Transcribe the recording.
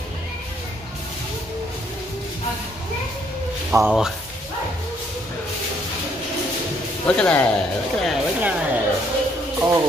Oh. Look at that, look at that, look at that. Oh.